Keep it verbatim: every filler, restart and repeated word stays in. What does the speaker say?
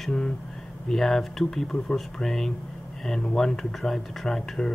We have two people for spraying and one to drive the tractor.